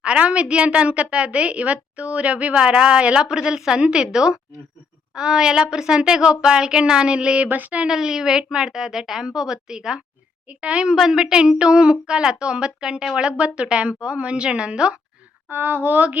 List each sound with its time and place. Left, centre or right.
0.0 s a woman's voice: centre
7.4 s a woman's voice: right
7.9 s a woman's voice: centre
10.9 s a woman's voice: centre
15.4 s speech: right